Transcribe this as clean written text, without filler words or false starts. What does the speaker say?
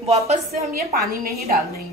वापस से हम ये पानी में ही डाल देंगे।